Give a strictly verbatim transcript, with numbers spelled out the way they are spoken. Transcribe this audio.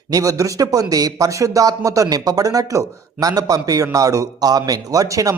నీవు దృష్టి పొంది పరిశుద్ధాత్మతో నింపబడినట్లు నన్ను పంపియున్నాడు. ఆమెన్. వచ్చిన.